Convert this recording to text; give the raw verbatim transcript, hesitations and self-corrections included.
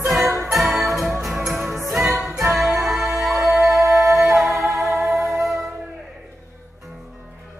Swim fan, swim fan.